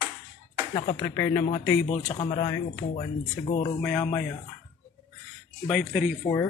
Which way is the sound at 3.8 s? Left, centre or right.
Centre.